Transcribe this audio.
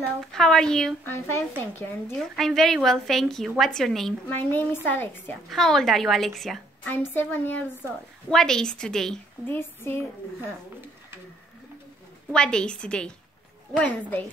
Hello. How are you? I'm fine, thank you. And you? I'm very well, thank you. What's your name? My name is Alexia. How old are you, Alexia? I'm 7 years old. What day is today? This is... What day is today? Wednesday.